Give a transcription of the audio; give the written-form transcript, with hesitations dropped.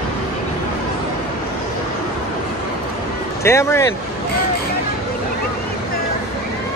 Cameron!